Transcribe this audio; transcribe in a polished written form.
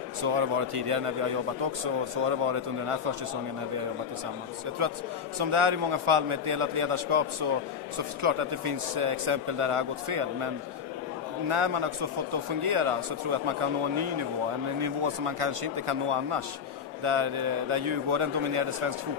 Så har det varit tidigare när vi har jobbat också och så har det varit under den här försäsongen när vi har jobbat tillsammans. Jag tror att som det är i många fall med ett delat ledarskap så klart att det finns exempel där det har gått fel. Men när man också fått det att fungera så tror jag att man kan nå en ny nivå, en nivå som man kanske inte kan nå annars. Där Djurgården dominerade svensk fotboll.